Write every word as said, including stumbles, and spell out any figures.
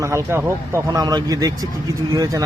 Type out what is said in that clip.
হালকা হোক, তখন আমরা গিয়ে দেখছি কি কি চুরি হয়েছে না।